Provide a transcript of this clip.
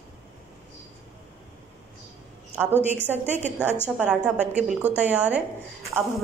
आप लोग देख सकते हैं कितना अच्छा पराठा बनके बिल्कुल तैयार है। अब हम